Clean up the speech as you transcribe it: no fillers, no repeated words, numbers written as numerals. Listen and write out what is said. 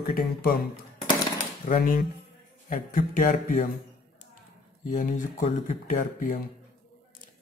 Reciprocating pump running at 50 RPM, N is equal to 50 RPM.